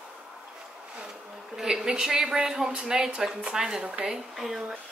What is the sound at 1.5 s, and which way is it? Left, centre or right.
A woman's voice, centre.